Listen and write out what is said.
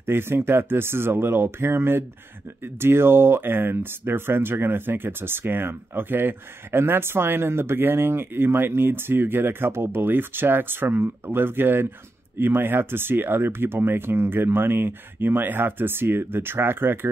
They think that this is a little pyramid deal and their friends are going to think it's a scam, okay? And that's fine in the beginning. You might need to get a couple belief checks from LiveGood. You might have to see other people making good money. You might have to see the track record.